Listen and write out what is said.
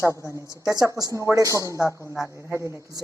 साबुदाण्याचे, त्याच्यापासून वडे करून दाखवणार आहे राहिलेल्या खिचडी.